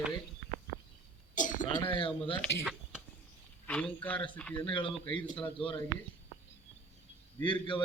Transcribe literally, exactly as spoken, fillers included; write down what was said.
ಪ್ರಾಣಾಯಾಮದ ಓಂಕಾರ ಸ್ಥಿತಿಯನ್ನು ಹೇಳಬೇಕು ಐದು ಸಲ ಜೋರಾಗಿ ದೀರ್ಘ.